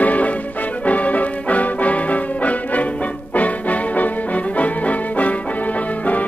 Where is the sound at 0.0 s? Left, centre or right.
Left.